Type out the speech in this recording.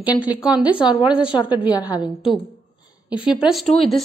You can click on this, or what is the shortcut we are having? 2. If you press 2, this